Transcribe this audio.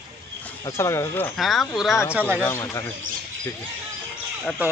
अच्छा लगा था तो? हाँ, पूरा अच्छा लगा। मजा में। ठीक है। तो।